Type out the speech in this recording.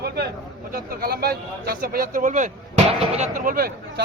বলবে 75 কালাম ভাই, 475 বলবে, 475 বলবে।